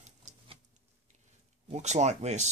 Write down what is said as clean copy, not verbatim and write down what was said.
Looks like this.